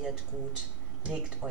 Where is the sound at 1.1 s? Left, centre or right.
Centre.